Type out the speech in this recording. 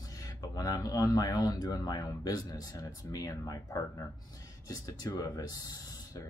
But when I'm on my own doing my own business and it's me and my partner, just the two of us, there